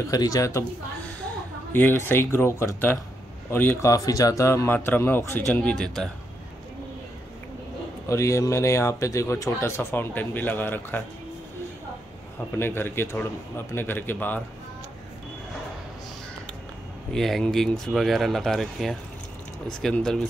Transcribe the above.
करी जाए तो ये सही ग्रो करता है और ये काफ़ी ज़्यादा मात्रा में ऑक्सीजन भी देता है। और ये मैंने यहाँ पे देखो छोटा सा फाउंटेन भी लगा रखा है अपने घर के बाहर। ये हैंगिंग्स वगैरह लगा रखी हैं, इसके अंदर भी।